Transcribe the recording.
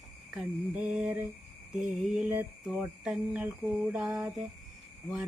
കണ്ടേറെ തേയിലത്തോട്ടങ്ങൾ കൂടാതെ.